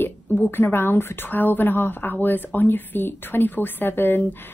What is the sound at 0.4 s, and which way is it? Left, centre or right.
Speech, left.